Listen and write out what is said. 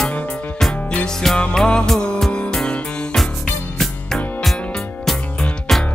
E se amarrou em mim.